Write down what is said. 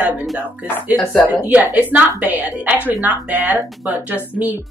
7 though, because it's a 7. Yeah, it's not bad. It's actually not bad, but just me.